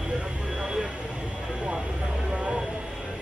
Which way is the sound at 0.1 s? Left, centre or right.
Centre.